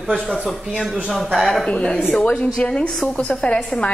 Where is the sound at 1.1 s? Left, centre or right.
Centre.